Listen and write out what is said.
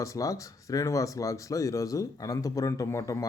లాక్స్. శ్రీనివాస్ లాక్స్లో ఈరోజు అనంతపురం టమోటా.